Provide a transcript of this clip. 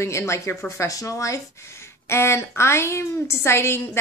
In like your professional life. And I'm deciding